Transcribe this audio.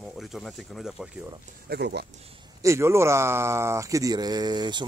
Ritornati anche noi da qualche ora. Eccolo qua. Elio, allora, che dire, insomma.